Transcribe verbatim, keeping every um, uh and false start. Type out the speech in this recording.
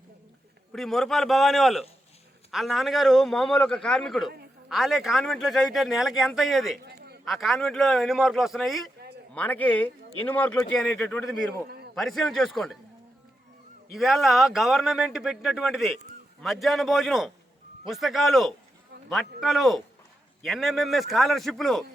ఇప్పుడు ఈ మురపాల భవానీ వాళ్ళు, వాళ్ళ నాన్నగారు మామూలు ఒక కార్మికుడు. వాళ్ళే కాన్వెంట్లో చదివితే నెలకి ఎంత అయ్యేది, ఆ కాన్వెంట్లో ఎన్ని మార్కులు వస్తున్నాయి, మనకి ఎన్ని మార్కులు వచ్చాయి అనేటటువంటిది మీరు పరిశీలన చేసుకోండి. ఈవేళ గవర్నమెంట్ పెట్టినటువంటిది మధ్యాహ్న భోజనం, పుస్తకాలు, బట్టలు, ఎన్ఎంఎంఎస్ స్కాలర్షిప్లు.